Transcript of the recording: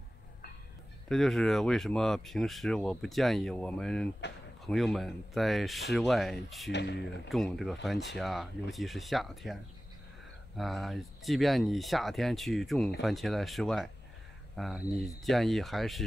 这就是为什么平时我不建议我们朋友们在室外去种这个番茄啊，尤其是夏天啊。即便你夏天去种番茄在室外啊，你建议还是。